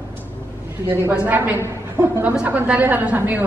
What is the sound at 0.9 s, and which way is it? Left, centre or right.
A woman's voice, right.